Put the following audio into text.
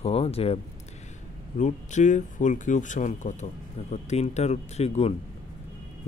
যে √3 ফুল কিউব সমান কত? দেখো, তিনটা √3 গুণ।